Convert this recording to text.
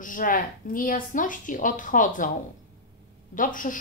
Że niejasności odchodzą do przyszłości.